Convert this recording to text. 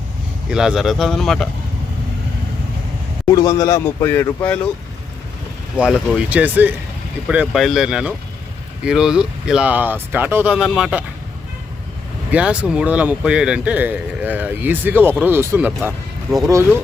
ఇలా జరుగుతుందన్నమాట. 337 రూపాయలు వాళ్ళకు ఇచ్చేసి ఇప్పుడే బయలుదేరినాను. ఈరోజు ఇలా స్టార్ట్ అవుతుందన్నమాట. గ్యాస్ 337 అంటే ఈజీగా ఒకరోజు వస్తుందప్ప. ఒకరోజు.